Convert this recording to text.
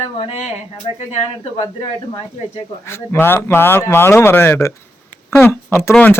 മോനെ, അതൊക്കെ ഞാനെടുത്ത് ഭദ്രമായിട്ട് മാറ്റി വെച്ചേക്കോ. മാളും പറയാനായിട്ട് അത്രയും.